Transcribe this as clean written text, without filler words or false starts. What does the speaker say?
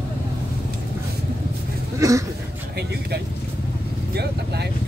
Hay dữ vậy. Nhớ tắt lại.